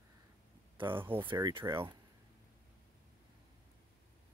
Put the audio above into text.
The whole ferry trail.